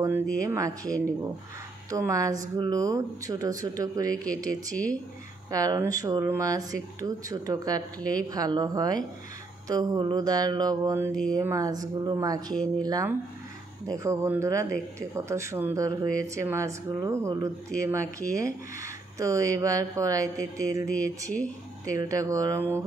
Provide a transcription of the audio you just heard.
দিয়ে মাখিয়ে নেব। তো মাছগুলো ছোট ছোট করে কেটেছি, কারণ শোল মাছ একটু ছোট কাটলেই ভালো হয়। তো হলুদ আর লবণ দিয়ে মাছগুলো মাখিয়ে নিলাম। দেখো বন্ধুরা, দেখতে কত সুন্দর হয়েছে মাছগুলো হলুদ দিয়ে মাখিয়ে। তো এবার কড়াইতে তেল দিয়েছি, তেলটা গরম।